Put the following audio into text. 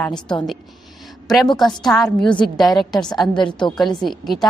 రాణిస్తోంది. ప్రముఖ star music directors అందరితో కలిసి గిటార్.